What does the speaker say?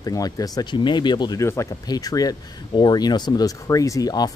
Like this that you may be able to do with like a Patriot or, you know, some of those crazy off.